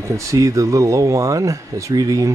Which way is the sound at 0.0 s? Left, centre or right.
Right.